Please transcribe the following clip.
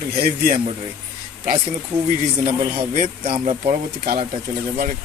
Heavy embroidery, price কিন্তু খুবই reasonable হবে। তা আমরা পরবর্তী কালারটা চলে যাবো। আর